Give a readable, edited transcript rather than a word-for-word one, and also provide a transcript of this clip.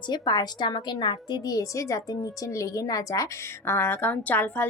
পায়েসটা আমাকে নাড়তে দিয়েছে যাতে নিচে লেগে না যায়, কারণ চাল ফাল।